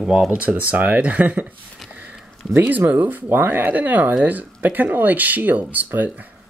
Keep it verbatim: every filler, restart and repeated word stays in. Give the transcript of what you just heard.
Wobble to the side. These move. Why? I don't know. They're, they're kind of like shields, but